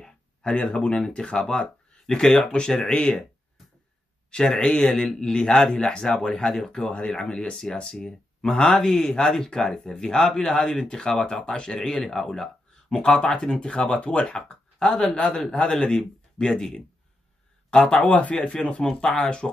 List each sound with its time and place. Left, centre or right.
0.4 s speech: left
0.9 s speech: centre
4.3 s speech: left
13.2 s speech: left
14.2 s speech: centre
17.9 s speech: left